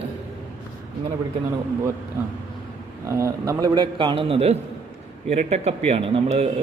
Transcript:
ഇങ്ങനെ പിടിക്കുന്നതാണ്. നമ്മളിവിടെ കാണുന്നത് ഇരട്ടക്കപ്പിയാണ്. നമ്മൾ